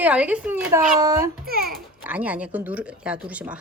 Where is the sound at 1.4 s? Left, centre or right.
Right.